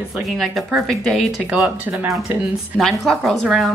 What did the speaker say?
It's looking like the perfect day to go up to the mountains. 9 o'clock rolls around.